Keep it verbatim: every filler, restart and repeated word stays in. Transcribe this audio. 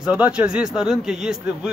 Задача здесь на рынке, если вы